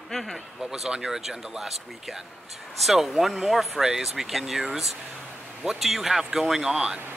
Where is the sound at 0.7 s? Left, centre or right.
Centre.